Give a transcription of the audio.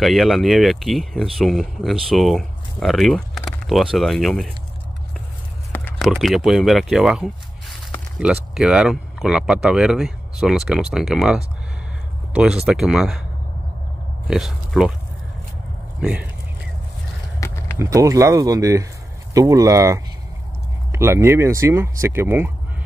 Caía la nieve aquí en su arriba, toda se dañó, miren. Porque ya pueden ver aquí abajo, las que quedaron con la pata verde son las que no están quemadas. Todo eso está quemada. Esa flor. Miren. En todos lados donde tuvo la nieve encima, se quemó.